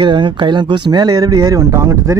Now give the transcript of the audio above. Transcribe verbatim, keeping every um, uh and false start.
கையெல்லாம் கூசு மேலே ஏறி இப்படி ஏறி வந்துட்டோம். அங்கிட்டு தெரியும்.